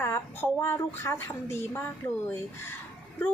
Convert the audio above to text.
รับ เพราะว่าลูกค้าทำดีมากเลย